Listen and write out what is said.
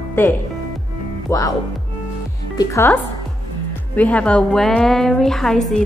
Wow. Because we have a very high ceiling.